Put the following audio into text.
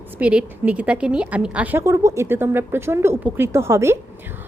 Spirit নিকিতাকে নিয়ে। আমি আশা করব এতে তোমরা প্রচণ্ড উপকৃত হবে।